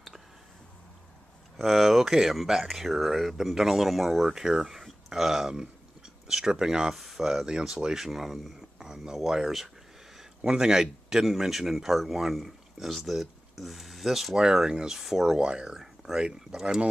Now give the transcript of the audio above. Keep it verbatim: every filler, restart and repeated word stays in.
Uh, okay, I'm back here. I've been done a little more work here, um, stripping off uh, the insulation on, on the wires. One thing I didn't mention in part one is that this wiring is four wire, right? But I'm